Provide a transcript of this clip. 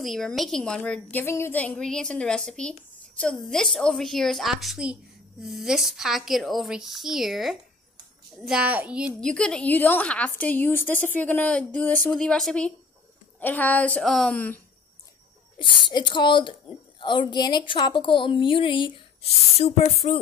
We're making one. We're giving you the ingredients and the recipe. So this over here is actually this packet over here that you don't have to use this if you're gonna do the smoothie recipe. It has it's called Organic Tropical Immunity Superfruit.